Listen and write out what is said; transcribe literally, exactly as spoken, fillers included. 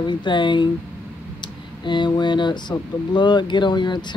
Everything. And when uh, so the blood get on your